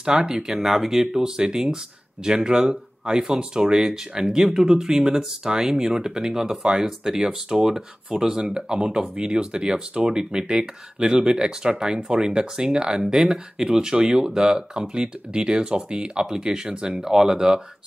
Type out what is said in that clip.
Start, you can navigate to settings, general, iPhone storage, and give 2 to 3 minutes time, depending on the files that you have stored, photos and amount of videos that you have stored. It may take a little bit extra time for indexing, and then it will show you the complete details of the applications and all other